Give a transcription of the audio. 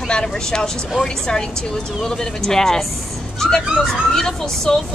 Come out of her shell. She's already starting to with a little bit of attention. Yes. She got the most beautiful, soulful.